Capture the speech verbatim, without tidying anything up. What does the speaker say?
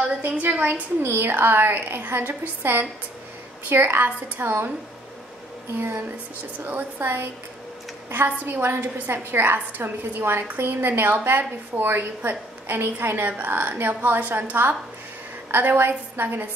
So the things you're going to need are a hundred percent pure acetone, and this is just what it looks like. It has to be one hundred percent pure acetone because you want to clean the nail bed before you put any kind of uh, nail polish on top. Otherwise, it's not going to